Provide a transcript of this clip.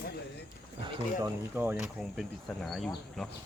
ซึ่งตอนนี้ก็ยังคงเป็นปริศนาอยู่เนาะ